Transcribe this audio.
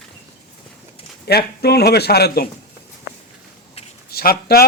1 ton হবে সারের দম। সারটা।